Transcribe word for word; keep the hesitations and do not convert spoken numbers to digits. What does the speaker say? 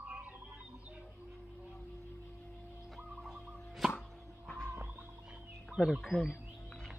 Quite okay.